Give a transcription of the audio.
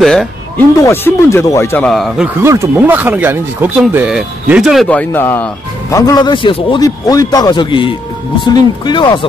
인도가 신분 제도가 있잖아. 그걸 좀 농락하는 게 아닌지 걱정돼. 예전에도 아있나. 방글라데시에서 옷 입다가 저기 무슬림 끌려가서.